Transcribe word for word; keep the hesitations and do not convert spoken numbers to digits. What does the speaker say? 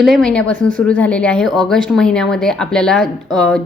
जुलै महिन्यापासून सुरू झालेली आहे. ऑगस्ट महिन्यामध्ये आपल्याला.